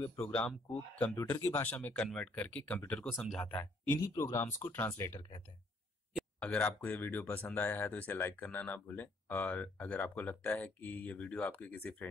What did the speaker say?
Programme को computer की भाषा में कन्वर्ट करके कंप्यूटर को समझाता है। इन्हीं प्रोग्राम्स को ट्रांसलेटर कहते हैं। अगर आपको ये वीडियो पसंद आया है तो इसे लाइक करना ना भूलें, और अगर आपको लगता है कि ये वीडियो आपके किसी फ्रेंड।